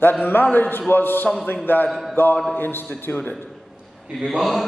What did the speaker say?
That marriage was something that God instituted. कि विवाह।